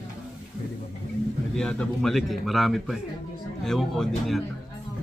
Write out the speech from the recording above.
Pwede yata bumalik eh. Marami pa eh. Ewan ko, hindi na yata.